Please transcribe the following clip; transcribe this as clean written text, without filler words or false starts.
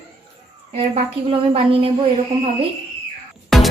এবার বাকিগুলো আমি বানিয়ে নেব এরকমভাবেই।